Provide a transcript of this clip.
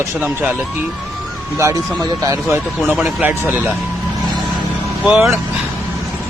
लक्षात आमच्या आलं की गाडीचा माझ्या टायर जो आहे तो पूर्णपणे फ्लॅट झालेला आहे, पण.